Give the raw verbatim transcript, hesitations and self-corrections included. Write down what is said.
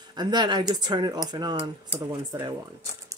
And then I just turn it off and on for the ones that I want.